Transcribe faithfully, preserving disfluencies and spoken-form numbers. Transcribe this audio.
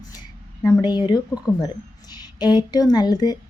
നമ്മുടെ ഈ ഒരു കുക്കുംബർ. ഏറ്റവും നല്ലത്.